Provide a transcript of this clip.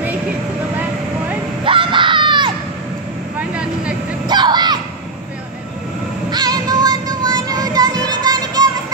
Make it to the last one? Come on! Find out in the next episode. Do it! I am the one who don't need a gun to get.